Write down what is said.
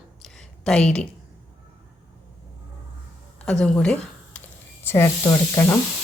തൈര് അതും കൂടി ചേർത്ത് കൊടുക്കണം.